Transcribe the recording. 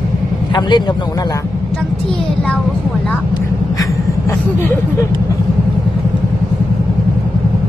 ทำเล่นกับหนูน่ะเหรอ ตอนที่เราหัวเราะ